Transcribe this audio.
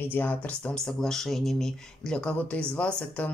Медиаторством, соглашениями. Для кого-то из вас это